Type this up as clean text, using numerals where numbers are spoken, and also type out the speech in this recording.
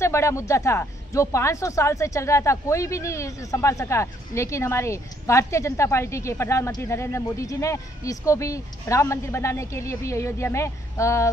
बड़ा मुद्दा था जो 500 साल से चल रहा था, कोई भी नहीं संभाल सका, लेकिन हमारे भारतीय जनता पार्टी के प्रधानमंत्री नरेंद्र मोदी जी ने इसको भी राम मंदिर बनाने के लिए भी अयोध्या में।